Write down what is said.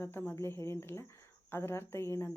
ಅಂತ ಮೊದಲೇ ಹೇಳಿನ್ರಲ್ಲ, ಅದರ ಅರ್ಥ ಏನಂದ್ರೆ.